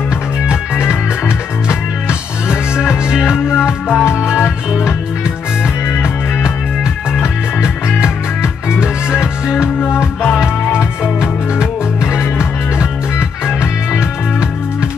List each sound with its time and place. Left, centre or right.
1.7 s music: left
3.1 s music: centre
3.9 s music: left
6.8 s music: centre
10.8 s music: centre